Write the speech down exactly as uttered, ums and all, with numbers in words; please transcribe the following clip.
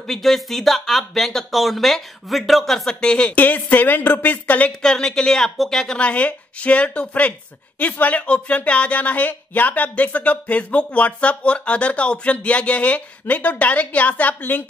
Rupees जो है सीधा आप बैंक अकाउंट में विड्रॉ कर सकते हैं। ये seven rupees collect करने के लिए आपको क्या करना है, share to friends इस वाले ऑप्शन पे आ जाना है। यहाँ पे आप देख सकते हो फेसबुक, व्हाट्सएप और अदर का ऑप्शन दिया गया है, नहीं तो डायरेक्ट यहाँ से आप लिंक।